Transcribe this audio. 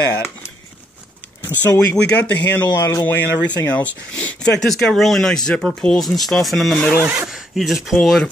That. So we got the handle out of the way and everything else. In fact, it's got really nice zipper pulls and stuff, and in the middle, you just pull it.